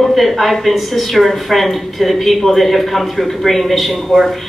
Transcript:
That I've been sister and friend to the people that have come through Cabrini Mission Corps.